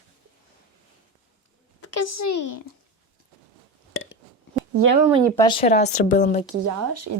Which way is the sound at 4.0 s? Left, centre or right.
Left.